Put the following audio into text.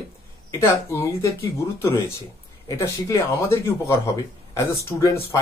এটা ইংরেজিতে কি গুরুত্ব রয়েছে, এটা শিখলে আমাদের কি উপকার হবে as a students.